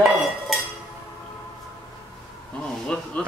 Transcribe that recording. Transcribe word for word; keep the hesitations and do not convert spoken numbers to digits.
Oh, what, what?